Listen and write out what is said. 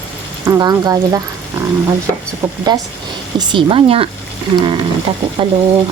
Anggar-anggar je lah. Kalau suka pedas, isi banyak. Takut kalau